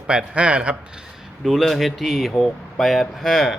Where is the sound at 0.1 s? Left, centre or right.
Centre.